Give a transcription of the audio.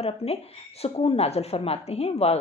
अपने सुकून नाज़िल फरमाते हैं।